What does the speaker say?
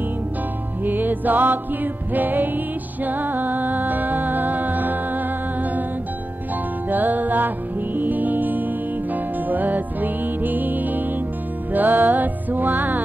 His occupation, the life he was leading, the swine.